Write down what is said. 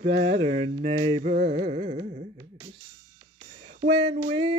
Better neighbors when we.